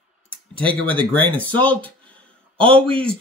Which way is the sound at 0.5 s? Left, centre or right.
Right.